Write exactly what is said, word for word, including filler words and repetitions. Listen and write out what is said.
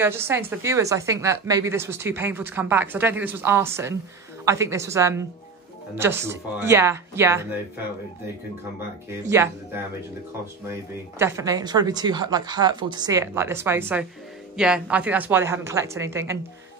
I was just saying to the viewers, I think that maybe this was too painful to come back, because I don't think this was arson. I think this was um just fire. Yeah, yeah. And they felt it, they couldn't come back here because yeah. of the damage and the cost, maybe. Definitely, it's probably too like hurtful to see it like this way. So, yeah, I think that's why they haven't collected anything. And